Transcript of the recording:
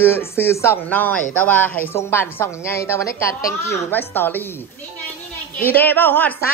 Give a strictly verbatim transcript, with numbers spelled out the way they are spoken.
ซื้อซ่องน้อย แต่ว่าให้ส่งบ้านซ่องใหญ่แต่ว่าในการแต่งคิวไว้สตอรี่ นี่ไงนี่ไง นี่เด้เบ้าฮอดซะ